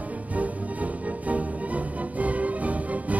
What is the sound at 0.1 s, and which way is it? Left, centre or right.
Music, right.